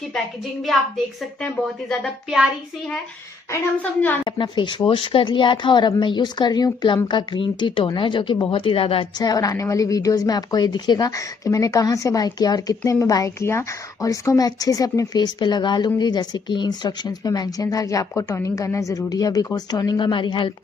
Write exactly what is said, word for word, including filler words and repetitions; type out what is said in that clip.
की पैकेजिंग भी आप देख सकते हैं, बहुत ही ज्यादा प्यारी सी है। एंड हम सब जान अपना फेस वॉश कर लिया था और अब मैं यूज़ कर रही हूँ प्लम का green tea toner, जो कि बहुत ही ज़्यादा अच्छा है। और आने वाली वीडियोज़ में आपको ये दिखेगा कि मैंने कहाँ से बाय किया और कितने में बाय किया। और इसको मैं अच्छे से अपने फेस पे लगा लूँगी, जैसे कि इंस्ट्रक्शंस में मेंशन था कि आपको टोनिंग करना ज़रूरी है, because toning हमारी हेल्प।